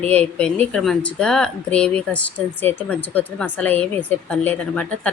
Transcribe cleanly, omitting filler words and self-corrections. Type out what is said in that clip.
అయిపోయింది. ఇక్కడ మంచిగా గ్రేవీ కన్సిస్టెన్సీ అయితే మంచిగా వచ్చింది. మసాలా ఏమి వేసే పని లేదనమాట.